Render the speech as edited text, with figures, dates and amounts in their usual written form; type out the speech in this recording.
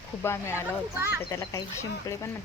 खुबा मिळाला होता. आता त्याला काही शिंपले पण म्हणतात.